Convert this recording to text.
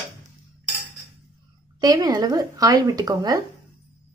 தேவையான அளவு ஆயில் விட்டுக்கோங்க.